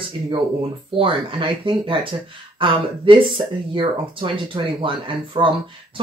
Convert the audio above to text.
In your own form. And I think that this year of 2021 and from